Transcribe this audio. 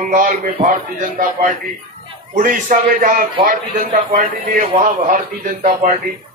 बंगाल में भारतीय जनता पार्टी, उड़ीसा में जहां भारतीय जनता पार्टी नहीं है वहां भारतीय जनता पार्टी।